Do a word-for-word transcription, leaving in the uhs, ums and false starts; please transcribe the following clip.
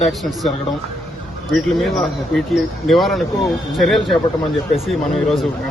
Accidents జరగడం, వీటి మీద వీటి నివారణకు చర్యలు చేపట్టమని చెప్పేసి మనం ఈరోజు.